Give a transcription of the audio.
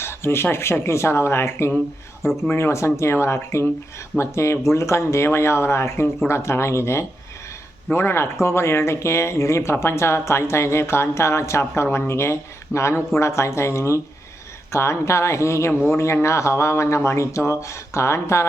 Rishabh Shetty sir ಅವರ acting, Rukmini Vasanthi ಅವರ acting ಮತ್ತು ಗುಲ್ಕನ್ ದೇವಯ್ಯ ಅವರ ಆ್ಯಕ್ಟಿಂಗ್ ಕೂಡ ಚೆನ್ನಾಗಿದೆ. ನೋಡೋಣ, ಅಕ್ಟೋಬರ್ 2ಕ್ಕೆ ಇಡೀ ಪ್ರಪಂಚ ಕಾಯ್ತಾ ಇದೆ ಕಾಂತಾರ ಚಾಪ್ಟರ್ 1ಗೆ. ನಾನು ಕೂಡ ಕಾಯ್ತಾ ಇದ್ದೀನಿ. ಕಾಂತಾರ ಹೇಗೆ ಮೋಡಿಯನ್ನು ಹವಾವನ್ನು ಮಾಡಿತ್ತು, ಕಾಂತಾರ.